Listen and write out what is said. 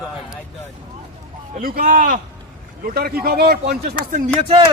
Luka, লোটার কি খবর? 50% দিয়েছে?